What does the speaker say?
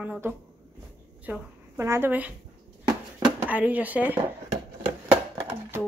હતો. સો પણ આ તો આવી જશે.